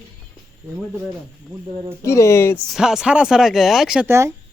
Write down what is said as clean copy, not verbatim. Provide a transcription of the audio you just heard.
কি রে, সারা সারা কে একসাথে আয়।